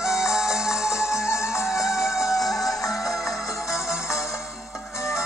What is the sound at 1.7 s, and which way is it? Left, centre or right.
Music, left.